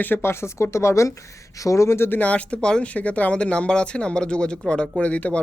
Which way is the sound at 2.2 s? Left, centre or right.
Left.